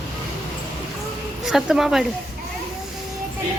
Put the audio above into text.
சத்தமாக பாடு.